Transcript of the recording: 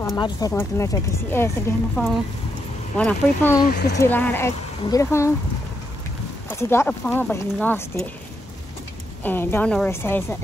I might just take him to Metro PCS and get him a phone. One a free phone, since he learn how to act and get a phone. Cause he got a phone, but he lost it. And don't know where it says.